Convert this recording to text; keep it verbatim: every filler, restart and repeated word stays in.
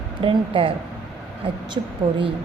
Printer அச்சுப்பொறி.